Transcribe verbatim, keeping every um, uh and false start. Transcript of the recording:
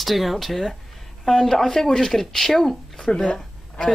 Out here, and I think we're just going to chill for a bit.